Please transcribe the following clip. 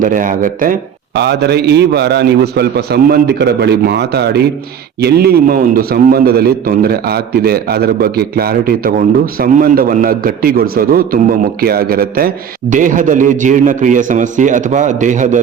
ಆಗತ್ತೆ. ಆದರೆ ಈ ವಾರ ನೀವು ಸ್ವಲ್ಪ ಸಂಬಂಧಿಕರ ಬಳಿ ಮಾತಾಡಿ, ಎಲ್ಲಿ ನಿಮ್ಮ ಒಂದು ಸಂಬಂಧದಲ್ಲಿ ತೊಂದರೆ ಆಗ್ತಿದೆ ಅದರ ಬಗ್ಗೆ ಕ್ಲಾರಿಟಿ ತಗೊಂಡು ಸಂಬಂಧವನ್ನ ಗಟ್ಟಿಗೊಳಿಸೋದು ತುಂಬಾ ಮುಖ್ಯ ಆಗಿರುತ್ತೆ. ದೇಹದಲ್ಲಿ ಜೀರ್ಣಕ್ರಿಯೆ ಸಮಸ್ಯೆ ಅಥವಾ ದೇಹದಲ್ಲಿ.